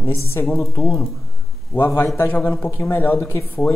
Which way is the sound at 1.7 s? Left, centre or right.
Left.